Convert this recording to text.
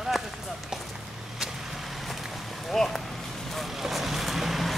Давайте сюда. О!